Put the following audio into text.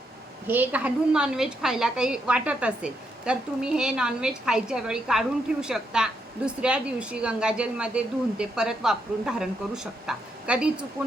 हे घालून नॉनव्हेज खायला काही वाटत असेल तर तुम्ही हे नॉनव्हेज खायच्या वेळी काढून ठेवू शकता. दुसऱ्या दिवशी गंगाजलमध्ये धुवून ते परत वापरून धारण करू शकता. कधी चुकून.